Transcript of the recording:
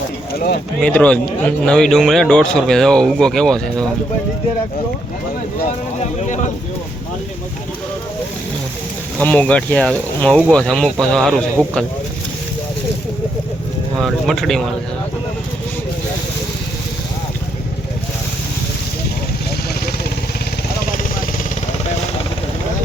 મિત્રો, નવી ડુંગળી 150 રૂપિયા. જો ઉગો કેવો છે જો. અમુક ગાંઠિયામાં ઉગો છે, અમુક પાછો સારું છે, હુકલ મઠડી માલ છે.